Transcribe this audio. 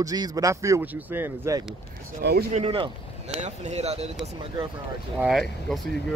OGs, but I feel what you're saying exactly. What you gonna do now? Man, I'm finna head out there to go see my girlfriend right quick. All right, go see your girl.